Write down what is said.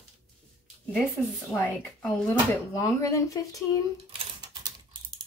This is like a little bit longer than 15.